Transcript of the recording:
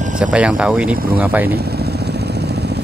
Siapa yang tahu ini burung apa ini?